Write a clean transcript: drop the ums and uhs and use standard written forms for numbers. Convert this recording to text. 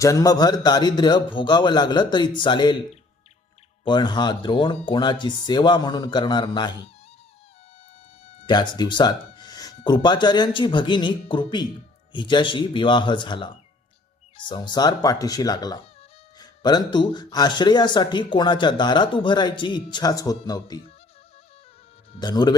जन्मभर दारिद्र्य भोगावं लागलं तरी चालेल, पण हा द्रोण कोणाची सेवा म्हणून करणार नाही. त्याच दिवसात कृपाचार्यांची भगिनी कृपी हिच्याशी विवाह झाला. संसार पाठीशी लागला, परंतु आश्रयासाठी कोणाच्या दारात उभं राहायची इच्छाच होत नव्हती. धनुर्वेद.